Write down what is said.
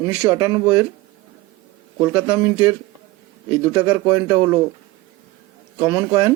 1998-এর কলকাতা মিন্টের এই 2 টাকার কয়েনটা হলো কমন কয়েন।